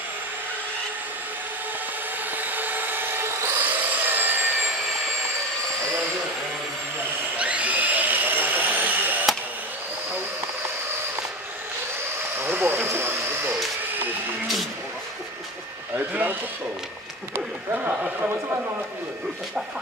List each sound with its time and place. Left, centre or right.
2.3 s tools: right
3.5 s vehicle: right
7.3 s drill: right
12.4 s a sound: right
16.1 s a sound: right
18.2 s speech: right